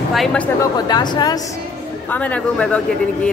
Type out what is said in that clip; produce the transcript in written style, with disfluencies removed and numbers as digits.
Θα είμαστε εδώ κοντά σας. Πάμε να δούμε εδώ και την